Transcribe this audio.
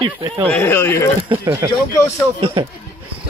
Failure. Don't go so far.